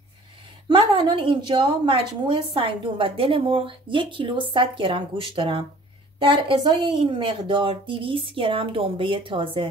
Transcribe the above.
من الان اینجا مجموع سنگدون و دل مرغ 1 کیلو 100 گرم گوشت دارم. در ازای این مقدار 200 گرم دنبه تازه.